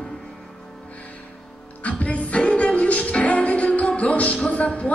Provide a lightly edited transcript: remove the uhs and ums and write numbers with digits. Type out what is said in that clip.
A prezydent już wtedy tylko gorzko zapłakał.